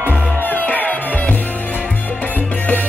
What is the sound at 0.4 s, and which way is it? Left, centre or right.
Music, left.